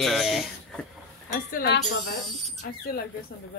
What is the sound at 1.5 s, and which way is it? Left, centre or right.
Speech, left.